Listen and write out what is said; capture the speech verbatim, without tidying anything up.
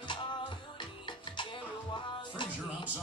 Frazier outside.